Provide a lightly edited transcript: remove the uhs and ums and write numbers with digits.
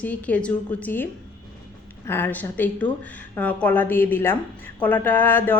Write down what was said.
খেজুর কুচি আর সাথে একটু কলা দিয়ে দিলাম। কলাটা দেওয়ার।